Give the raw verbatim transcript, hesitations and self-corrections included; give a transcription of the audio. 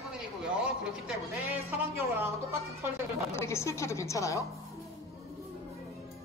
이고요. 그렇기 때문에 사막여우랑 똑같은 털색을 이렇게 슬키도 괜찮아요?